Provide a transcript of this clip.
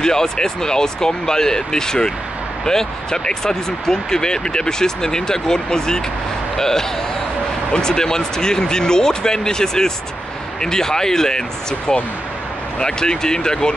Wir aus Essen rauskommen, weil nicht schön. Ne? Ich habe extra diesen Punkt gewählt mit der beschissenen Hintergrundmusik, um zu demonstrieren, wie notwendig es ist, in die Highlands zu kommen. Da klingt die Hintergrundmusik.